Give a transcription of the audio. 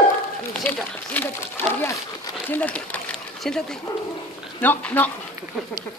Siéntate, siéntate, Adrián, siéntate, siéntate. No, no.